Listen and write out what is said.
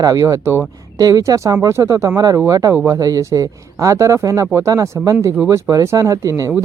આવ્યો હતો. તે વિચાર સાંભળશો તો તમારા રૂવાટા ઊભા થઈ જશે. આ તરફ એના પોતાના સંબંધથી ખૂબ જ પરેશાન હતી ને.